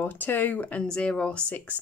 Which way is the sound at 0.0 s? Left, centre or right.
Left.